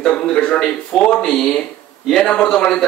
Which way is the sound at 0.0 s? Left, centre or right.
Centre.